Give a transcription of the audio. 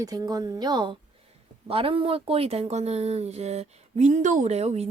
된 거는요. 마름모꼴이 된 거는 이제 윈도우래요.